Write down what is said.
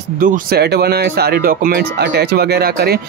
दो सेट बनाएं, सारे डॉक्यूमेंट्स अटैच वगैरह करें।